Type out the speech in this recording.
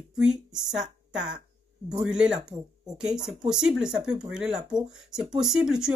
Puis ça t'a brûlé la peau, ok? C'est possible, ça peut brûler la peau. C'est possible, tu es